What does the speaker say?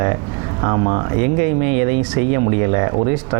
ஆமாம், எங்கேயுமே எதையும் செய்ய முடியலை, ஒரே.